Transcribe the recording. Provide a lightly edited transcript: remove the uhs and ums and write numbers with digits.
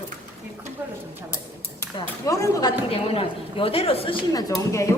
큰 걸로 좀 잡아야 되겠다. 자, 요런 거 같은 경우는 요대로 쓰시면 좋은 게.